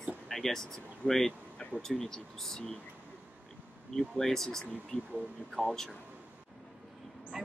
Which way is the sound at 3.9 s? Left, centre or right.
Centre.